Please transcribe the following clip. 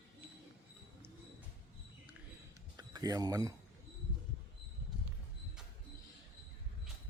Chokkiamman.